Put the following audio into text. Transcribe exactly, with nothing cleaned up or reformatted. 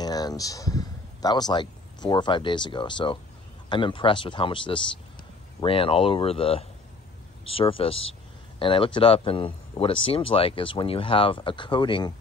And that was like four or five days ago. So I'm impressed with how much this ran all over the surface. And I looked it up, and what it seems like is when you have a coating.